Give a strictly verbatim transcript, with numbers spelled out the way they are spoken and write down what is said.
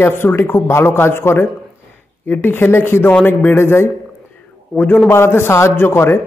ক্যাপসুলটি খুব ভালো কাজ করে। এটি খেলে খিদে অনেক বেড়ে যায়, ওজন বাড়াতে সাহায্য করে।